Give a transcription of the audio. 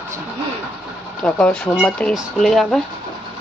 তো আবার সোমবার থেকে স্কুলে যাবে।